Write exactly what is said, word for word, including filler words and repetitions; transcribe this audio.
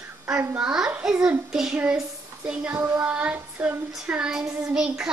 Our mom is embarrassing a lot sometimes because.